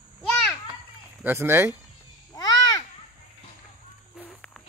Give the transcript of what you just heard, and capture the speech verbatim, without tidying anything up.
Yeah. That's an A? Yeah.